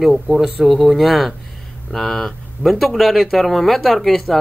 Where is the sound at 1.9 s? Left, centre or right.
Centre.